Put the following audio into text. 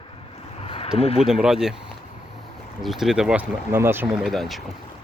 Тому будемо раді зустріти вас на нашому майданчику.